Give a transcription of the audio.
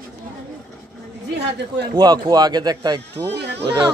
খুয়া খুয়া আগে দেখতা একটু ওইটা।